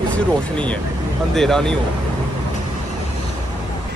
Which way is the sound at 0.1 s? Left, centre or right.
Centre.